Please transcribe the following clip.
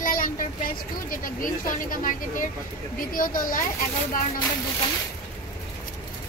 Enterprise 2, যেটা green Swarnika মার্কেটের দ্বিতীয় তলায় 11-12 নম্বর দোকান।